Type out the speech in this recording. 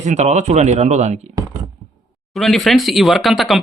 తర్వాత చూడండి రెండో దానికి. చూడండి ఫ్రెండ్స్, ఈ వర్క్ అంతా.